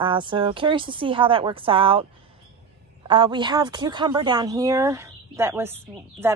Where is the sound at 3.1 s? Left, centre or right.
Centre.